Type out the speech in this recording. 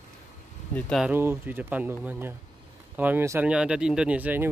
Ditaruh di depan rumahnya. Kalau misalnya ada di Indonesia ini.